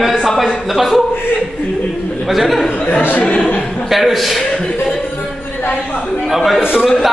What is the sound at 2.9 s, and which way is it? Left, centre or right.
Speech, left.